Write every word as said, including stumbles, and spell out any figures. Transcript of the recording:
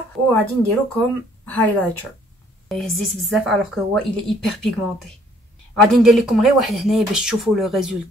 وغادي نديرو comme highlighter. هزيت بزاف alors que هو il est hyper pigmenté. غادي ندير لكم غير واحد هنايا باش تشوفوا le résultat.